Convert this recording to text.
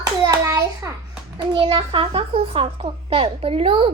คืออะไรค่ะ อันนี้นะคะก็คือของตกแต่งเป็นรูป